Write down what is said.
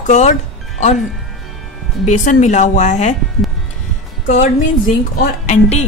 Curd और बेसन मिला हुआ है। कर्ड में जिंक और एंटी